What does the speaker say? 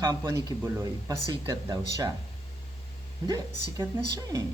Kampo ni Quiboloy, pasikat daw siya. Hindi, sikat na siya eh.